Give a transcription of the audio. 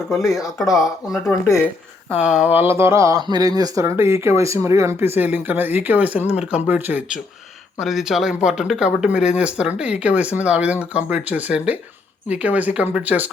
వెళ్ళి అక్కడ ఉన్నటువంటి వాళ్ళ ద్వారా మీరు ఏం చేస్తారంటే ఈకేవైసీ మరియు ఎన్పిసిఐ లింక్ అనేది, ఈకేవైసీ అనేది మీరు కంప్లీట్ చేయొచ్చు. మరి ఇది చాలా ఇంపార్టెంట్ కాబట్టి మీరు ఏం చేస్తారంటే ఈకేవైసీ అనేది ఆ విధంగా కంప్లీట్ చేసేయండి. ఈకేవైసీ కంప్లీట్ చేసుకు.